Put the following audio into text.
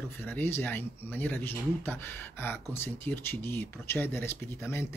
Ferrarese in maniera risoluta a consentirci di procedere speditamente.